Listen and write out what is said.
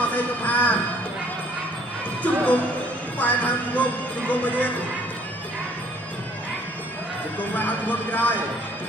សេសុផានជង្គង់បែរខាងជង្គង់ជង្គង់មកទៀតជង្គង់បែរឲ្យជង្គង់ពីក្រោយ។